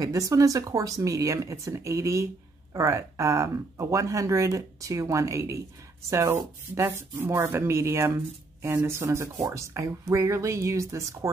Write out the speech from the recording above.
This one is a coarse medium. It's an 80 or a 100 to 180. So that's more of a medium, and this one is a coarse. I rarely use this coarse.